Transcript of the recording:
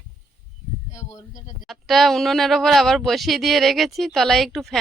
ভাতটা উনুনের ওপর আবার বসিয়ে দিয়ে রেখেছি, তলায় একটু।